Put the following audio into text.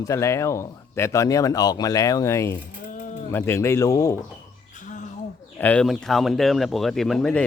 ซะแล้ว แต่ตอนนี้มันออกมาแล้วไง มันถึงได้รู้ ข้าว เออ มันคาวเหมือนเดิมแหละปกติมันไม่ได้